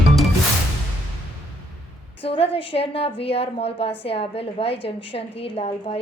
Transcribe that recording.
સુરત શહેરના VR mall પાસે આવેલ વાય જંકશનથી લાલભાઈ.